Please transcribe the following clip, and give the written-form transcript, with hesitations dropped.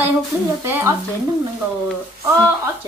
Hộp lý bé ở trên mình có ở.